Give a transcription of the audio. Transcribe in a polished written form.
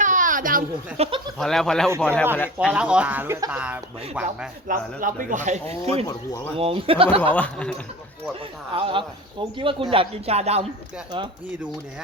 ดำ พอแล้วพอแล้วพอแล้วพอแล้ว พอแล้วอ๋อ ตาด้วยตาเหมือนกวางไหม รับไม่ไหว โอ้ยปวดหัวว่ะ งง ปวดหัวว่ะ ปวดประสาท เอาผมคิดว่าคุณอยากกินชาดำ เนี่ยพี่ดูเนี่ย